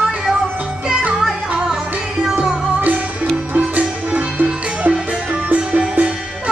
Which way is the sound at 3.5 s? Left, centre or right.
Right.